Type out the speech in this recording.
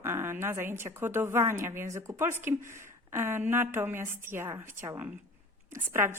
na zajęcia kodowania w języku polskim, natomiast ja chciałam sprawdzić.